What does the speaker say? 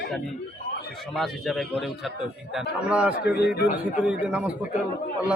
ইসলামী সমাজ হিসাবে গড়ে ওঠার তৌফিক দান। আমরা আজকের ঈদ উল ফিতর ঈদের নামাজ পড়তে পারলাম।